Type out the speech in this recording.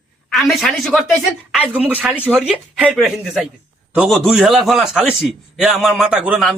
আমি সালিশি করতে আইছেন, আজ মুখ সালিশি হরিয়ে হেরপরে হিন্দে যাইবেন। তোগো দুই হেলার ফলা সালিসি এ আমার মাথা ঘুরে না।